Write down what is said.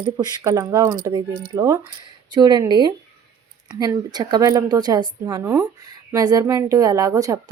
పుష్కలంగా ఉంటుంది దీంట్లో. చూడండి, నేను చెక్క బెల్లంతో చేస్తున్నాను. మెజర్మెంట్ ఎలాగో చెప్తాను.